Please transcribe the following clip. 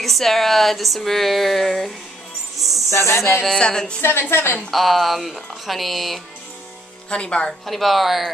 Sarah, December 7. 7. 7. 7. Honey Bar. Honey Bar.